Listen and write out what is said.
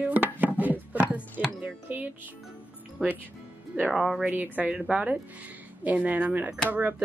Do is put this in their cage, which they're already excited about it, and then I'm gonna cover up